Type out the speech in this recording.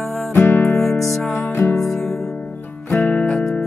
Had a great time with you at the